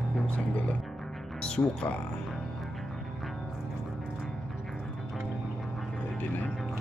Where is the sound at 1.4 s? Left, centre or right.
Left.